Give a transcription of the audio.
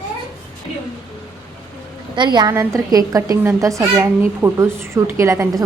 तर यानंतर केक कटिंगनंतर सगळ्यांनी फोटो शूट केला त्यांच्यासोबत.